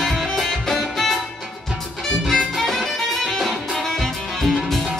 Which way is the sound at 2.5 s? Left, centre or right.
Centre.